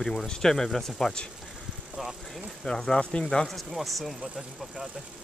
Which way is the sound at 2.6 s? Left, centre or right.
Centre.